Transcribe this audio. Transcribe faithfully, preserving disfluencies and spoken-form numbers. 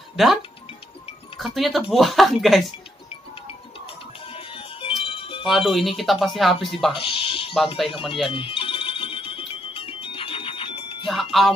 Dan kartunya terbuang guys. Waduh, ini kita pasti habis dibantai sama dia nih. Ya.